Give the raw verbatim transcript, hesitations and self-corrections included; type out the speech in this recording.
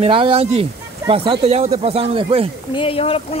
Mira, ve, Angie, ¿pasaste ya o te pasaron después? Mire, yo solo con